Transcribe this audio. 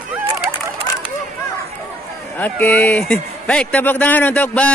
Oke, baik, tepuk tangan untuk.